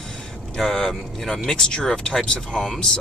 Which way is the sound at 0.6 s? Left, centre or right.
Centre.